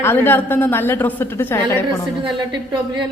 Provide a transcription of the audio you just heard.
അതിന്റെ അർത്ഥം എന്താ? നല്ല ഡ്രസ്സ് ഇട്ടിട്ട് ചായക്കടയിൽ നല്ല ഡ്രസ് ഇട്ട് നല്ല ടിപ് ടോപ്പിൽ.